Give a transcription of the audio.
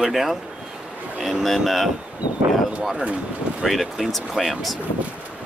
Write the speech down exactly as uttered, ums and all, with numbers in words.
Down, and then uh, be out of the water and ready to clean some clams.